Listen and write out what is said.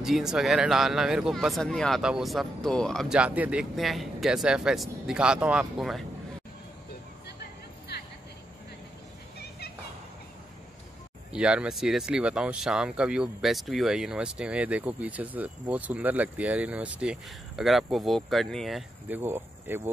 Jeans वगैरह डालना मेरे को पसंद नहीं आता वो सब। तो अब जाते हैं, देखते हैं कैसा है फेस्ट, दिखाता हूँ आपको मैं। यार मैं सीरियसली बताऊँ, शाम का view best view है यूनिवर्सिटी में। ये देखो पीछे से बहुत सुंदर लगती है यार यूनिवर्सिटी। अगर आपको वॉक करनी है, देखो एक वो।